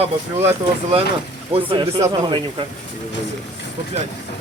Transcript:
Фіолетова зелена по 70 на Малинівка. 105.